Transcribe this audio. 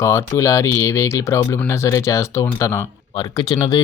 Car to lorry A vehicle problem ఉన్నా సరే చేస్తూ ఉంటాను. వర్క్ చిన్నది.